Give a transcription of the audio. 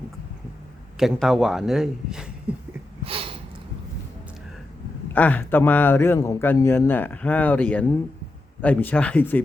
แกงตาหวานเลย อ่ะต่อมาเรื่องของการเงินน่ะ5เหรียญ เอ้ยไม่ใช่